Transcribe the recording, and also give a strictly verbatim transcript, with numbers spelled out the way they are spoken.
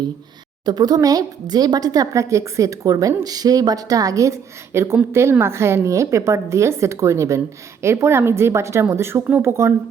তো প্রথমে যে বাটিতে আপনারা কেক সেট করবেন সেই বাটিটা আগে এরকম তেল মাখায় নিয়ে পেপার দিয়ে সেট করে নেবেন। এরপর আমি যে বাটিটার মধ্যে শুকনো উপকরণ।